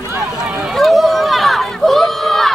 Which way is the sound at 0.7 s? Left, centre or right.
Centre.